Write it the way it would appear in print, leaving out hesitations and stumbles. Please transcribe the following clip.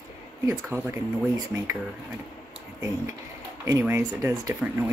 I think it's called like a noise maker, I think. Anyways, it does different